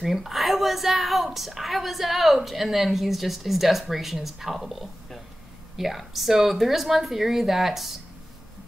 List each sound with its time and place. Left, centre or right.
0.0 s a woman's voice: centre